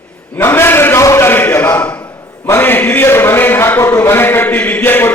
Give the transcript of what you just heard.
ನಮ್ಮೆಲ್ಲರ ಜವಾಬ್ದಾರಿ ಇದೆಯಲ್ಲ, ಮನೆ ಹಿರಿಯರು ಮನೆಯನ್ನು ಹಾಕೊಟ್ಟು, ಮನೆ ಕಟ್ಟಿ, ವಿದ್ಯೆ ಕೊಟ್ಟು.